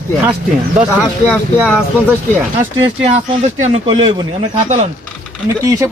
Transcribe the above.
হাঁস টিয়া, 10 টিয়া। হাঁস টিয়া, হাঁস টিয়া, হাঁস 50 টিয়া। হাঁস টিয়া, হাঁস টিয়া, হাঁস 50 টিয়া। আপনি কইলে হইব নি? আপনি খাতালন, আপনি কি হিসাব?